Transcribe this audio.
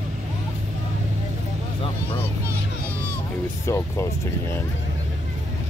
Something broke. It was so close to the end.